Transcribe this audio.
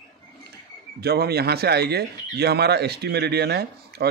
जब हम यहाँ से आएंगे, ये हमारा ST meridian है और।